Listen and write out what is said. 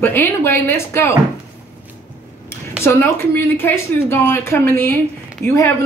But anyway, let's go. So no communication is coming in. You have